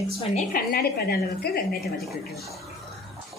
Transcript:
Mix பண்ணி கண்ணாடி பத அளவுக்கு வெங்காயத்தை வதக்கி வைக்கணும்.